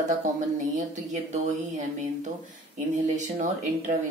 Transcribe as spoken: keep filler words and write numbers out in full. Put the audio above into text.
Common नहीं है, तो ये दो ही है मेन, तो इनहेलेशन और इंट्रावेनस।